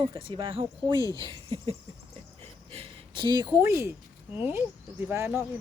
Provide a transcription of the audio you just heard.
ก็สิว่าเฮาคุย ขี้คุย สิว่าเนาะพี่